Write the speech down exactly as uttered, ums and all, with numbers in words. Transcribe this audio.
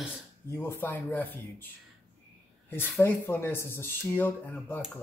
You will find refuge. His faithfulness is a shield and a buckler.